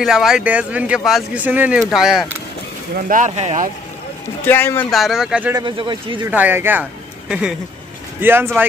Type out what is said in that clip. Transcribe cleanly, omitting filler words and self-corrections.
मिला भाई डस्टबिन के पास, किसी ने नहीं उठाया। ईमानदार है यार। क्या ईमानदार है, कचड़े में से कोई चीज उठाया क्या? ये अंश भाई।